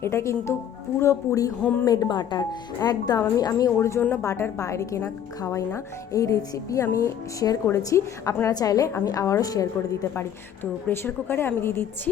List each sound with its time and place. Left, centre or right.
0.0 s speech: left
1.9 s speech: left
3.2 s a woman's voice: left
10.2 s a woman's voice: left